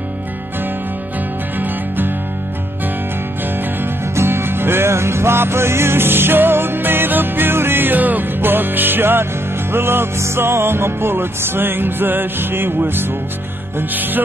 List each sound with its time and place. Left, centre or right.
1.6 s music: right
3.8 s music: right